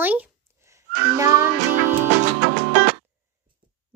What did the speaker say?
Nandi.